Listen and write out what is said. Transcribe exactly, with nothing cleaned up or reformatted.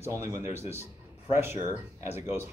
It's only when there's this pressure as it goes.